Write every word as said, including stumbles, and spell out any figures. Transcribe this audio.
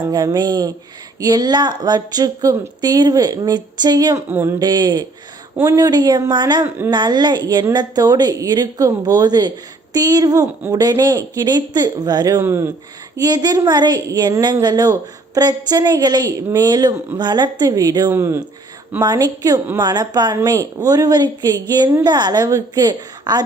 தங்கமே, எல்லாவற்றுக்கும் தீர்வு நிச்சயம் உண்டு. உன்னுடைய மனம் நல்ல எண்ணத்தோடு இருக்கும்போது தீர்வும் உடனே கிடைத்து வரும். எதிர்மறை எண்ணங்களோ பிரச்சனைகளை மேலும் வளர்த்துவிடும். மன்னிக்கும் மனப்பான்மை ஒருவருக்கு எந்த அளவுக்கு.